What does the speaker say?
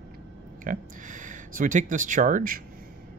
Okay, so we take this charge.